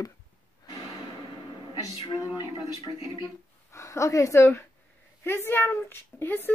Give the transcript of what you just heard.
I just really want your brother's birthday to be. Okay, so here's the.